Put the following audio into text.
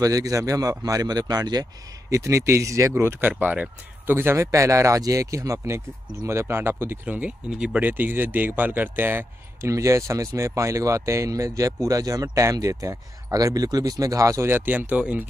वजह से किसान भाई हम हमारे मदर प्लांट जो है इतनी तेज़ी से जो है ग्रोथ कर पा रहे हैं। तो किसान भाई पहला राज ये है कि हम अपने जो मदर प्लांट आपको दिख रहे होंगे इनकी बड़े तेज़ी से देखभाल करते हैं, इनमें जो है समय समय पानी लगवाते हैं, इनमें जो है पूरा जो है हमें टाइम देते हैं। अगर बिल्कुल भी इसमें घास हो जाती है हम तो इनकी।